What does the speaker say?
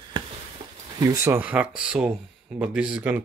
Use a hacksaw, but this is gonna